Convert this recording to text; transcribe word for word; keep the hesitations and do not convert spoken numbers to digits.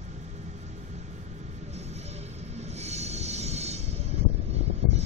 (no speech)